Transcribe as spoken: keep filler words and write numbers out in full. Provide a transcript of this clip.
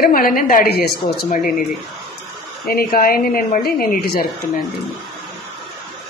మళ్ళీ నేను దాడి చేసుకోవచ్చు. మళ్ళీ ఇది నేను ఈ కాయని నేను మళ్ళీ నేను ఇటు జరుపుతున్నాను దీన్ని.